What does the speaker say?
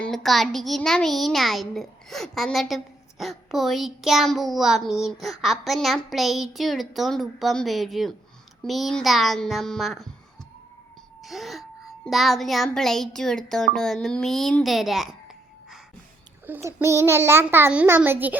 കടിക്കുന്ന മീനായത്. എന്നിട്ട് പൊരിക്കാൻ പോവാ മീൻ. അപ്പം ഞാൻ പ്ലേറ്റ് എടുത്തോണ്ട് ഇപ്പം വരും. മീൻ താന്നമ്മ. ദാ ഞാൻ പ്ലേറ്റ് എടുത്തോണ്ട് വന്ന് മീൻ തരാൻ. മീനെല്ലാം തന്നമ്മച്ചി.